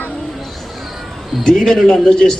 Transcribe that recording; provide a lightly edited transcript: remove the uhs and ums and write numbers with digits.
దీవెనలు అందజేస్తూ.